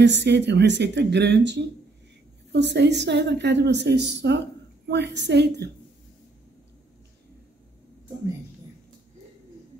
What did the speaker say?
Receita, é uma receita grande. Vocês fazem na casa de vocês só uma receita. Também.